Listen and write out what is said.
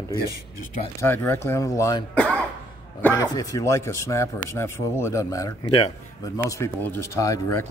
Do you? Yes, just tie directly onto the line. I mean, if you like a snap or a snap swivel, it doesn't matter. Yeah. But most people will just tie directly.